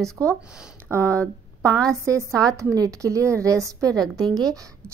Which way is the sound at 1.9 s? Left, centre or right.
Right.